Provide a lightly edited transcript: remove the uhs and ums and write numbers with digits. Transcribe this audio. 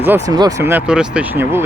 Зовсім зовсім не туристичні вулиці.